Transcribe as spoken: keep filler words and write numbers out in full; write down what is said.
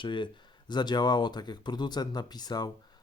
Czy zadziałało tak, jak producent napisał.